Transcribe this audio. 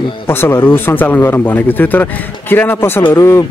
पसलहरू सञ्चालन गर्न भनेको थियो, तर किराना पसलहरू।